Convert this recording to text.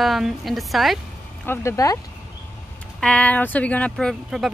in the side of the bed, and also we're gonna probably.